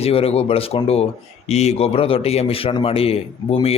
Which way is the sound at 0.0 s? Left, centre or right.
Left.